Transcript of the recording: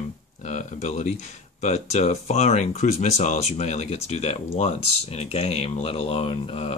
ability. But firing cruise missiles, you may only get to do that once in a game, let alone